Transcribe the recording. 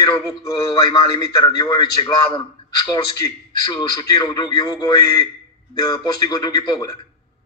Ovaj mali Mitar Radivojević je glavom školski šutirao u drugi ugao i postigao drugi pogodak.